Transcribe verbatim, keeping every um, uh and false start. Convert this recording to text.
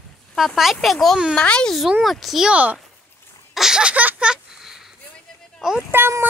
Papai pegou mais um aqui, ó. Olha o tamanho.